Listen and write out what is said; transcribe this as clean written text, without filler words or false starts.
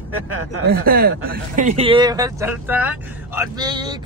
ये बस चलता है और ये।